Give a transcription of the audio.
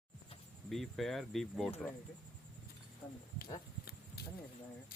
Be fair deep water.